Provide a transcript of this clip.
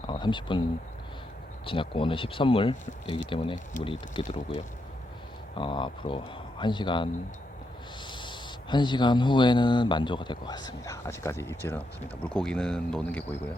30분 지났고 오늘 13물이기 때문에 물이 늦게 들어오고요. 앞으로 1시간 후에는 만조가 될 것 같습니다. 아직까지 입질은 없습니다. 물고기는 노는 게 보이고요.